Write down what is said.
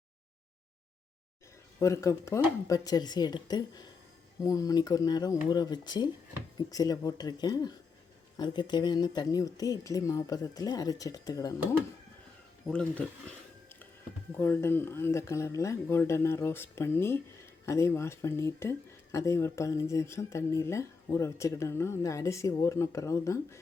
ஒரு கப்பு பச்சரிசி எடுத்து 3 மணிக்கு ஒரு நேரம் ஊற வச்சு மிக்சியில் போட்டிருக்கேன். அதுக்கு தேவையான தண்ணி ஊற்றி இட்லி மாவு பதத்தில் அரைச்சி எடுத்துக்கிடணும். உளுந்து கோல்டன் அந்த கலரில் கோல்டனாக ரோஸ்ட் பண்ணி அதையும் வாஷ் பண்ணிவிட்டு அதையும் ஒரு 15 நிமிஷம் தண்ணியில் ஊற வச்சுக்கிடணும். அந்த அரிசி ஊறின பிறகு தான்.